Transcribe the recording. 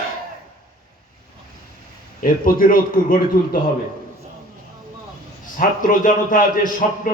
এর প্রতিরোধ গড়ে তুলতে হবে। ছাত্র জনতা যে স্বপ্ন।